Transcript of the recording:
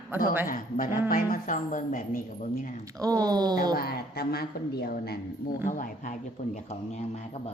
เอาเถอะไป บ่ค่ะบัดเอาไฟมาส่องเบิ่งแบบนี้ก็บ่มีน้ำ โอ้ แต่ว่าตามาคนเดียวนั่นหมู่เขาไหว้พระอยู่พุ่นเจ้าของย่างมาก็บอก